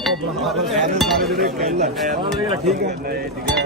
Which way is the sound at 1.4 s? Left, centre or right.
Right.